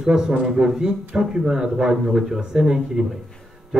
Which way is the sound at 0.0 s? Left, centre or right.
Centre.